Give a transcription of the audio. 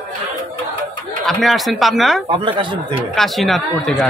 আপনি আসছেন পাবনা? পাবনা কাশীনাথ থেকে। কাশীনাথপুর থেকে।